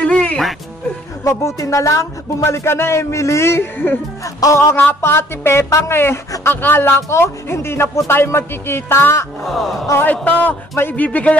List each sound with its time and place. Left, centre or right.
0.0 s music: centre
1.2 s speech: left
4.2 s speech: left
4.7 s speech: left
9.4 s music: centre
10.2 s a man's voice: left